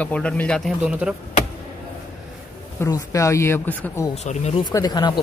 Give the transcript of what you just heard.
Cup holder मिल जाते हैं दोनों तरफ। रूफ पे आइए अब इसका, ओ सॉरी मैं रूफ का दिखाना आपको।